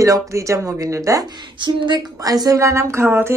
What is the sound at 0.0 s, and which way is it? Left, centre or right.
A woman's voice, centre.